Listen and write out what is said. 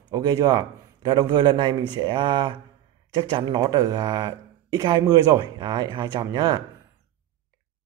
Ok chưa? Và đồng thời lần này mình sẽ chắc chắn lót ở x20 rồi. Đấy, 200 nhá.